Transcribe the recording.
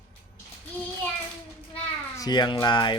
เชียงราย เชียงราย